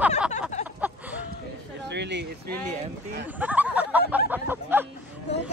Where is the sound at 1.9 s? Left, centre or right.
Right.